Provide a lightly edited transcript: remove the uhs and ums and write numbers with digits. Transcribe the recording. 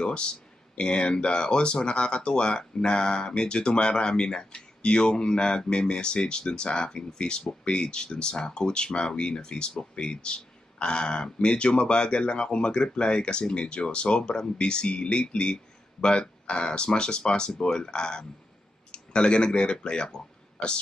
And also, nakakatuwa na medyo dumarami na yung nagme-message dun sa aking Facebook page, dun sa Coach Maui na Facebook page. Medyo mabagal lang ako mag-reply kasi medyo sobrang busy lately, but as much as possible, talaga nagre-reply ako as